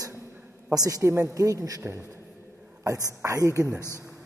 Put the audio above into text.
Was sich dem entgegenstellt, als eigenes.